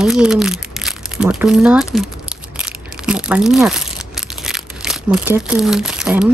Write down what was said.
Máy game, một donut, một bánh nhật, một trái tim 8.